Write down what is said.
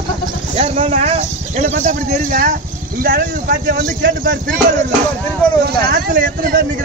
யார் நானா? என்ன பார்த்தா அப்படி தெரியல. இந்த அழகு பாட்டியை வந்து கேட்டு பாரு. திருக்கோளூர்ல ஆத்துல எத்தனை பேர் நிக்கிறாங்க?